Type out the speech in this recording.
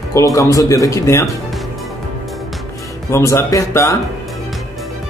Colocamos o dedo aqui dentro. Vamos apertar.